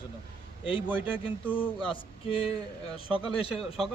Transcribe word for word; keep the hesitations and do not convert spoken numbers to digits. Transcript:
জন্য। এই বইটা কিন্তু আজকে সকালে এসে সকাল।